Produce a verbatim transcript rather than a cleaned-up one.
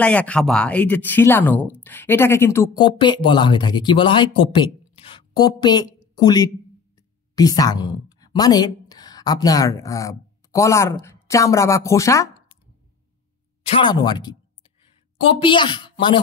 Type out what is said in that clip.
ছিলাইয়া খাবা, এই যে ছিলানো, এটাকে কিন্তু কোপে বলা হয়ে থাকে। কি বলা হয়? কোপে। কোপে কুলিত পিসাং মানে আপনার কলার চামড়া বা খোসা ছাড়ানো আর কি। কপিয়াহ মানে।